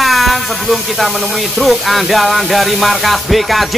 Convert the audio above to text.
Sebelum kita menemui truk andalan dari markas BKJ.